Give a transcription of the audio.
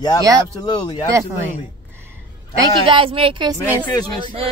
Yeah, absolutely, absolutely. Definitely. Thank you guys. Merry Christmas. Merry Christmas.